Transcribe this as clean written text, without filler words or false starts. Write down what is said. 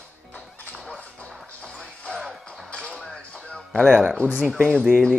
Galera, o desempenho dele